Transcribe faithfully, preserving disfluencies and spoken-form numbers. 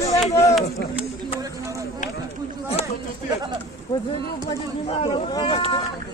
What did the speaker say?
Хоть за игру платить не надо.